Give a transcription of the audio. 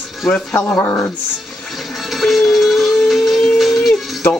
with Helibirds. Don't